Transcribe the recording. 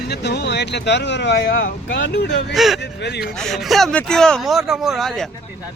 હું એટલે ધરવર આયો કાનુડો બધી મોટો મોટો હાલ્યા.